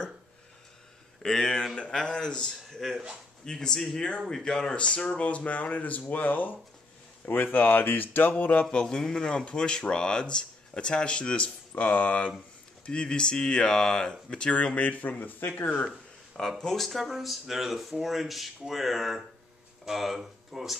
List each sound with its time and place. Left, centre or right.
1.2 s speech: centre; by 6.5 s left
7.5 s a sound: left
8.8 s speech: centre
11.7 s a sound: left
12.8 s speech: centre
16.3 s speech: centre